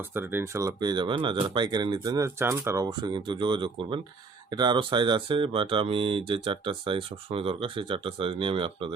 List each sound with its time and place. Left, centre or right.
0.0 s speech: centre